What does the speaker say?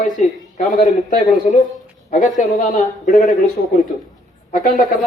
ವಹಿಸಿ ಕಾಮಗಾರಿ ಮುಕ್ತಾಯಗೊಳಿಸಲು ಅಗತ್ಯ ಅನುದಾನ ಬಿಡುಗಡೆಗೊಳಿಸುವ ಕುರಿತು. ಅಖಂಡ ಕರ್ನಾಟಕ.